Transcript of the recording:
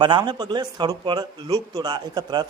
બનાવને પગલે સ્થળ ઉપર લોકટોળા એકત્ર.